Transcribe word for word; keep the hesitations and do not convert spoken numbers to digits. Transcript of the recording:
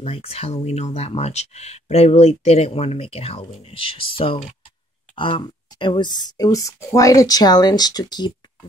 likes Halloween all that much, but I really didn't want to make it Halloweenish. So um, it was it was quite a challenge to keep.